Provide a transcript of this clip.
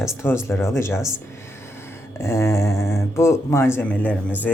Tozları alacağız. Bu malzemelerimizi.